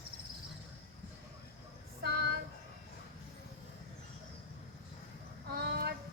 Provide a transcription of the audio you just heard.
7, 8.